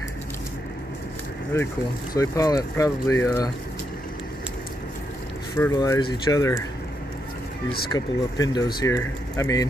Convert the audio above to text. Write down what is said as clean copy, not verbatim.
Really cool. So they probably fertilize each other, these couple of pindos here. I mean,